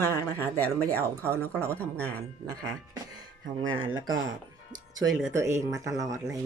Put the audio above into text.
มากนะคะ แต่เราไม่ได้เอาของเขาเนาะก็เราก็ทำงานนะคะ ทำงานแล้วก็ ช่วยเหลือตัวเองมาตลอดอะไร